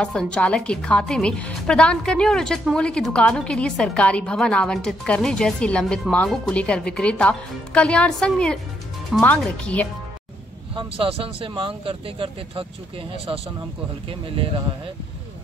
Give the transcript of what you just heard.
संचालक के खाते में प्रदान करने और उचित मूल्य की दुकानों के लिए सरकारी भवन आवंटित करने जैसी लंबित मांगों को लेकर विक्रेता कल्याण संघ ने मांग रखी है। हम शासन से मांग करते करते थक चुके हैं। शासन हमको हल्के में ले रहा है।